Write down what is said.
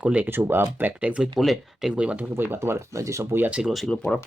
করলে, কিছু back text বই পড়লে, টেক্সট বই, মাধ্যমিক বই বা তোমার যেসব বই আছে সেগুলো পড়ার।